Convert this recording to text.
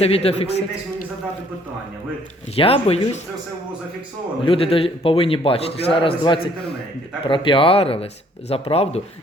Відеофіксація. Ви боїтесь мені задати питання. Ви хочете, Я боюсь. щоб це все було зафіксовано. Люди повинні бачити. Зараз Пропіарилися в 20 інтернеті, так? пропіарились за правду.